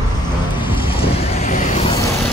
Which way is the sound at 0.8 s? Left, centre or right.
Centre.